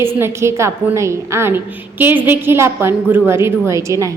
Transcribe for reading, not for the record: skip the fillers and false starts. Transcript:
नखे कापू नये आणि केस देखील आपण गुरुवारी धुवायचे नाही.